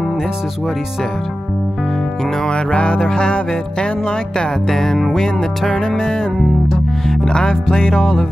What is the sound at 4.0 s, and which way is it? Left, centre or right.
Music, left.